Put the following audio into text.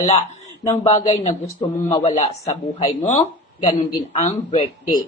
Ng bagay na gusto mong mawala sa buhay mo. Ganon din ang birthday.